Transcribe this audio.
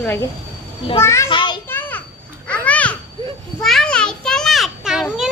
Hi.